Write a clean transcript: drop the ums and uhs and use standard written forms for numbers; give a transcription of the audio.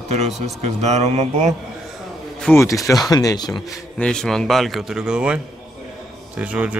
Traktoriaus viskas daroma buvo. Fú, tiksliau, neišimant balkio turiu galvoj. Tai žodžiu.